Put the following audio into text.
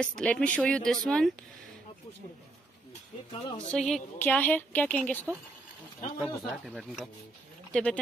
Let me show you this one. So ये क्या है, क्या कहेंगे इसको? कप होता है, Tibetan cup. Tibetan.